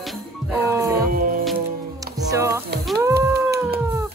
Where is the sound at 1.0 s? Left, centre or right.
Right.